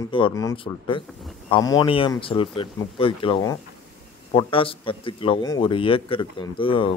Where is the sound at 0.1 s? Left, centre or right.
Centre.